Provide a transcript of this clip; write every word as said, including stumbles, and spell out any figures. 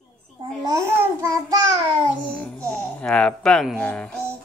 妈妈，爸爸，好棒啊！